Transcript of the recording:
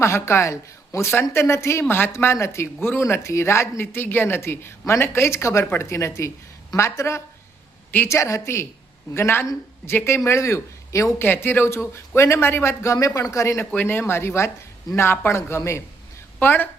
મહાકાલ. હું સંત નથી, મહાત્મા નથી, ગુરુ નથી, રાજનીતિજ્ઞ નથી, મને કંઈ જ ખબર પડતી નથી. માત્ર ટીચર હતી. જ્ઞાન જે કંઈ મેળવ્યું એ હું કહેતી રહું છું. કોઈને મારી વાત ગમે પણ ખરીને કોઈને મારી વાત ના પણ ગમે, પણ.